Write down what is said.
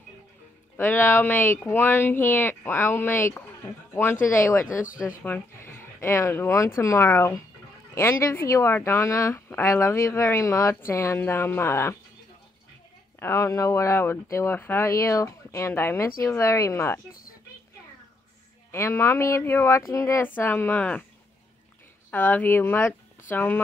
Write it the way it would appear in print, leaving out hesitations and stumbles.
But I'll make one here. I'll make one today, which is this one, and one tomorrow. And if you are Donna, I love you very much, and I don't know what I would do without you, and I miss you very much. And Mommy, if you're watching this, I love you much, so much.